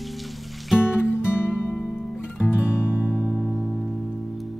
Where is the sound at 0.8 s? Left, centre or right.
Left.